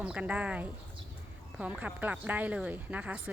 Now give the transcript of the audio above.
มกันได้ พร้อมขับกลับได้เลยนะคะ